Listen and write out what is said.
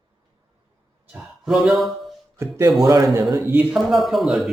자, 그러면 그때 뭐라 그랬냐면 이 삼각형 넓이.